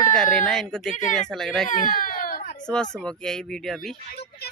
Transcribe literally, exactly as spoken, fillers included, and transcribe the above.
कर रहे हैं ना, इनको देख के भी ऐसा लग रहा है कि सुबह सुबह की आई वीडियो अभी।